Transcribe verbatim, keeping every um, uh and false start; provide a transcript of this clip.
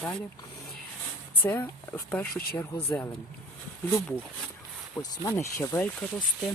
Далі. Це в першу чергу зелень. Любу. Ось в мене щавелька росте.